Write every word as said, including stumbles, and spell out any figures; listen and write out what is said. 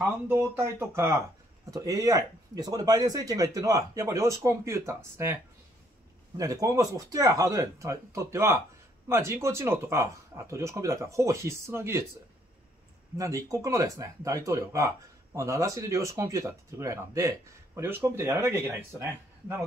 半導体とか、あと エーアイ。で、そこでバイデン政権が言ってるのは、やっぱ量子コンピューターですね。なので、今後ソフトウェア、ハードウェアにとっては、まあ人工知能とか、あと量子コンピューターってほぼ必須の技術。なんで、一国のですね、大統領が、まあ、名指しで量子コンピューターって言ってるぐらいなんで、まあ、量子コンピューターやらなきゃいけないんですよね。なの